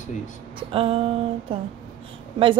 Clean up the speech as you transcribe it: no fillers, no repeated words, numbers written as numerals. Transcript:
Isso. Ah, tá. Mas